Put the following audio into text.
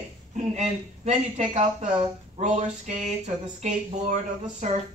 And then you take out the roller skates or the skateboard or the surf.